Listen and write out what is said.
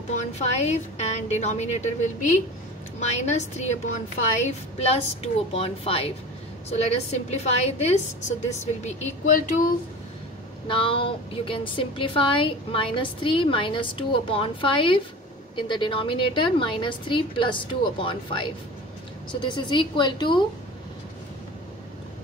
Upon 5, and denominator will be minus 3 upon 5 plus 2 upon 5. So let us simplify this. So this will be equal to, now you can simplify minus 3 minus 2 upon 5 in the denominator, minus 3 plus 2 upon 5. So this is equal to